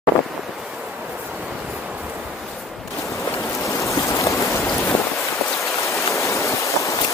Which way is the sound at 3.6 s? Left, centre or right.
Left.